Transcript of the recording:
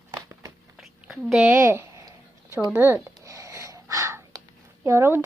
근데 저는 여러분.